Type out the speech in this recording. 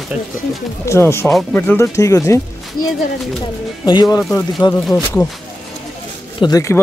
ଆଚ୍ଛା, soft material ତ ଠିକ୍ ଅଛି। ये जरा निकालिए। ये वाला थोड़ा दिखा दो तो उसको। ତ ଦେଖିବା।